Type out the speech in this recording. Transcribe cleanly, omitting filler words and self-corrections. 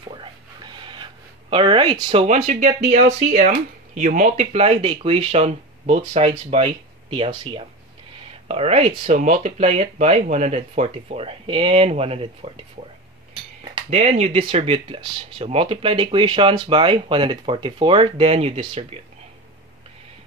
Alright, so once you get the LCM, you multiply the equation both sides by the LCM. Alright, so multiply it by 144 and 144. Then you distribute, class. So multiply the equations by 144, then you distribute.